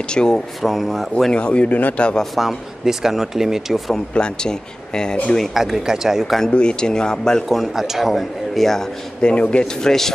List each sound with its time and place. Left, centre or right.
0.1 s speech: centre
0.6 s a man's voice: centre
1.3 s a man's voice: left
2.3 s speech: centre
4.1 s speech: centre
5.5 s speech: centre
6.5 s speech: centre
7.4 s a man's voice: centre
9.2 s a man's voice: left
9.8 s speech: centre